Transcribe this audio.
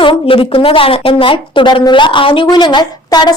ലഭിക്കുന്നതാണ്. എന്നാൽ തുടർന്നുള്ള ആനുകൂല്യങ്ങൾ.